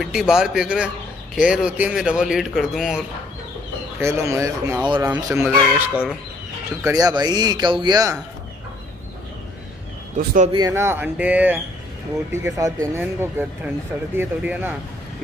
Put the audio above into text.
मिट्टी बाहर फेंक रहे, खैर होती है, मैं डबल ईट कर दूँ और खेलो मजे, नहाओ आराम से, मज़े ऐश करो। चुप करिया भाई, क्या हो गया? दोस्तों अभी है ना अंडे रोटी के साथ देने इनको, ठंड सर्दी है थोड़ी है ना।